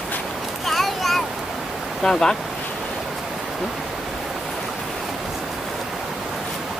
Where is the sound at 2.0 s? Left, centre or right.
Centre.